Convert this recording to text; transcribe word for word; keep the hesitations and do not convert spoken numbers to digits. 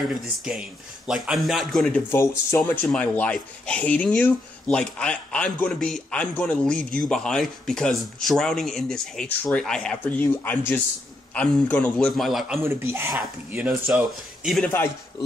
Of this game. Like, I'm not going to devote so much of my life hating you. Like, I, I'm going to be, I'm going to leave you behind because drowning in this hatred I have for you, I'm just, I'm going to live my life. I'm going to be happy, you know? So even if I